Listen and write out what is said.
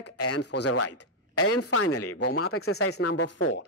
And for the right. And finally, warm-up exercise number 4.